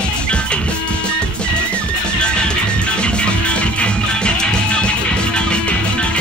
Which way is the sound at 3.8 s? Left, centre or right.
Left.